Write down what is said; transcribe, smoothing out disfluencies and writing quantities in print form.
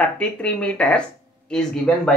33 meters is given by